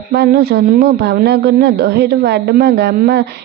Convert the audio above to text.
બાપાનો જન્મ ભાવનગરના દહેરવાડમાં ગામમાં.